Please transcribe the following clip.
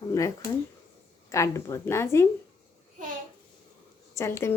আমরা এখন কাটবো নাজিম। হ্যাঁ। চালতে।